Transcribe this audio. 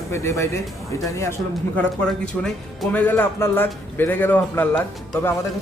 Day by day. এটা নিয়ে আসলে মন খারাপ করার কিছু নেই। কমে গেলে আপনার লাক, বেড়ে গেলেও আপনার লাক। তবে আমাদের কাছে।